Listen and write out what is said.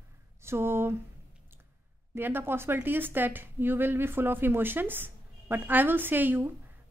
So there are the possibilities that you will be full of emotions, but I will say you